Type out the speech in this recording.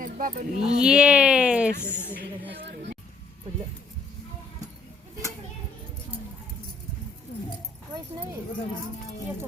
Yes.